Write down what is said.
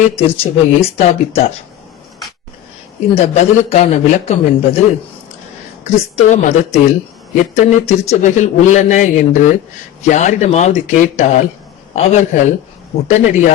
திருச்சபையை ஸ்தாபித்தார். இந்த பதிலுக்கான விளக்கம் என்பது, கிறிஸ்தவ மதத்தில் எத்தனை திருச்சபைகள் உள்ளன என்று யாரிடமாவது கேட்டால் அவர்கள் உடனடியாக